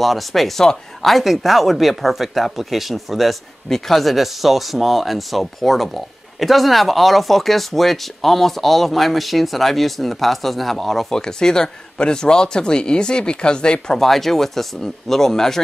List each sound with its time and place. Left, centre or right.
0.0 s speech: centre
14.0 s speech: centre